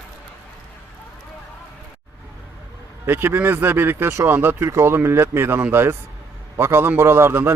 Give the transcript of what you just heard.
Ekibimizle birlikte şu anda Türkoğlu Millet Meydanı'ndayız. Bakalım buralardan da